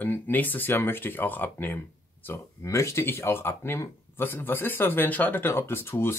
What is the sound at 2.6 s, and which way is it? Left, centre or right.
Speech, left.